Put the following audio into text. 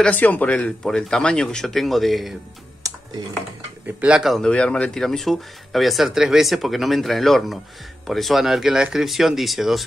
Operación por el tamaño que yo tengo de placa donde voy a armar el tiramisú, la voy a hacer tres veces porque no me entra en el horno. Por eso van a ver que en la descripción dice dos.